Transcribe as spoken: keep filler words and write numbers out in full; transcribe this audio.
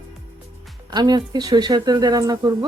আমি আজকে সরিষার তেল দিয়ে রান্না করব।